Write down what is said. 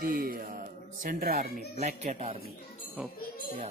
The Central Army, Black Cat Army. Oh. Yeah.